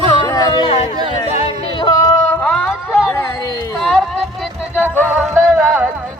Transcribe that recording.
गोंधळाची दाटी हो. आषाढी कार्तिकी तुझ्या गोंधळाची.